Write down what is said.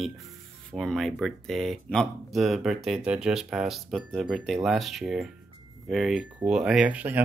For my birthday. Not the birthday that just passed, but the birthday last year. Very cool. I actually have